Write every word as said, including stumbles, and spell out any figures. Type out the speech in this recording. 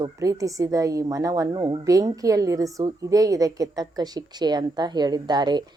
ಪ್ರೀತಿಸಿದ ಈ ಮನವನ್ನು ಬೆಂಕಿಯಲ್ಲಿರಿಸು, ಇದೇ ಇದಕ್ಕೆ ತಕ್ಕ ಶಿಕ್ಷೆ ಅಂತ ಹೇಳಿದ್ದಾರೆ.